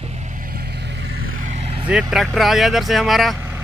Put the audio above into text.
ये ट्रैक्टर आ गया इधर से हमारा।